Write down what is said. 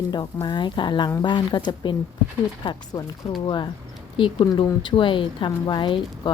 ดอกไม้ค่ะ หลังบ้านก็จะเป็นพืชผักสวนครัว ที่คุณลุงช่วยทำไว้ก่อน